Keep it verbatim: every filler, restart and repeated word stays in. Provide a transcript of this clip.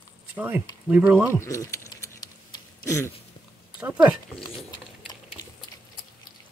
It's fine. Leave her alone. Stop that.